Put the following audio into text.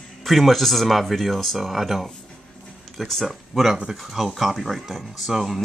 Pretty much this isn't my video, so I don't accept whatever the whole copyright thing. So